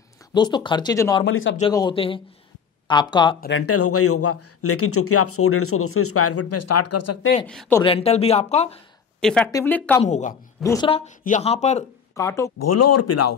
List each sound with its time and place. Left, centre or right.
0.3 s speech: centre
1.2 s speech: left
1.6 s speech: centre
3.3 s speech: left
3.6 s speech: left
7.4 s speech: centre
7.8 s a woman's voice: left
9.2 s speech: centre
10.0 s a woman's voice: left
10.6 s a woman's voice: centre
12.2 s speech: centre
12.5 s speech: left